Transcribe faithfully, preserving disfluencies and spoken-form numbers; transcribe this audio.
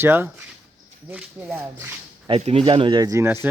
দেখছিলাম। এই তুমি জানো যে জিন আছে?